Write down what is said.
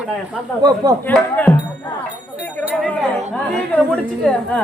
போ போ. சீக்கிரம் முடிச்சிட்டு.